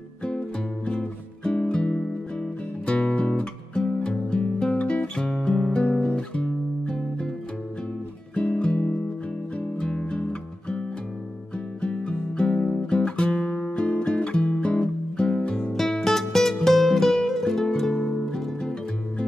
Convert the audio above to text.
(no speech)